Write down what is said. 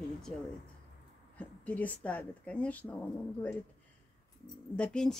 Переделает, переставит. Конечно, он говорит, до пенсии.